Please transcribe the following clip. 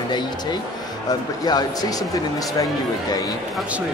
80. But yeah, I'd see something in this venue again. Absolutely.